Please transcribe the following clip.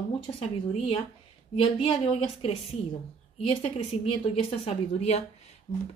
Mucha sabiduría y al día de hoy has crecido. Y este crecimiento y esta sabiduría.